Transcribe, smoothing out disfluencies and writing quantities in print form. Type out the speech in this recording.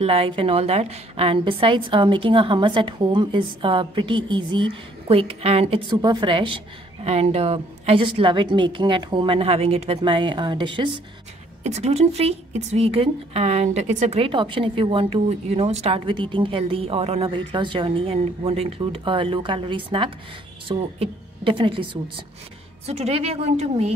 Life and all that. And besides, making a hummus at home is pretty easy, quick, and it's super fresh. And I just love it making at home and having it with my dishes. It's gluten-free, it's vegan, and it's a great option if you want to, start with eating healthy or on a weight loss journey and want to include a low-calorie snack. So it definitely suits. So today we are going to make